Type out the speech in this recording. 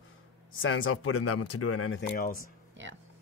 sense of putting them to doing anything else. Yeah.